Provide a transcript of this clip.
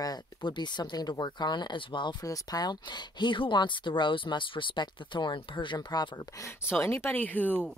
Would be something to work on as well for this pile. He who wants the rose must respect the thorn, Persian proverb. So anybody who